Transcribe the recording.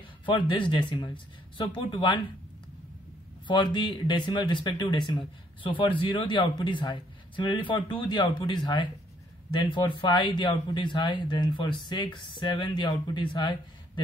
for this decimals. So put 1 for the decimal, respective decimal. So for 0 the output is high. Similarly for 2 the output is high. Then for 5 the output is high. Then for 6, 7 the output is high.